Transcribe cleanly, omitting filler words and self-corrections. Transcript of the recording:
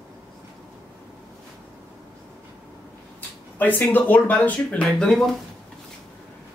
By seeing the old balance sheet, we'll make the new one.